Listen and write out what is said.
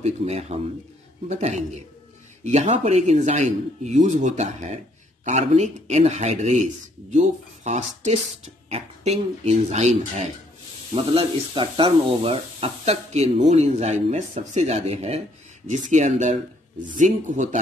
Topic में हम बताएंगे। यहां पर एक एंजाइम यूज होता है कार्बनिक एनहाइड्रेज, जो fastest acting enzyme है। मतलब इसका टर्नओवर अब तक के नोन एंजाइम में सबसे ज्यादा है, जिसके अंदर जिंक होता।